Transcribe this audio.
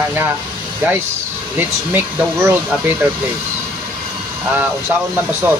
Nga guys, let's make the world a better place. Unsaon man, pastor?